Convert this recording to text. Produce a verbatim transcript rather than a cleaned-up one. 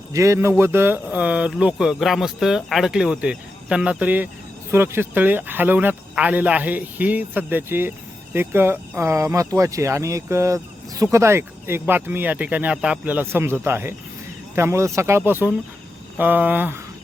जे नव्वद लोक ग्रामस्थ अडकले होते त्यांना तरी सुरक्षित स्थळी हलवण्यात आलेलं आहे. ही सध्याची एक अ, महत्त्वाची आणि एक सुखदायक एक बातमी या ठिकाणी आता आपल्याला समजत आहे. त्यामुळं सकाळपासून अ,